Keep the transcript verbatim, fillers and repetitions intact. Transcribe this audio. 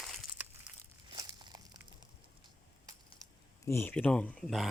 นี่พี่น้องดา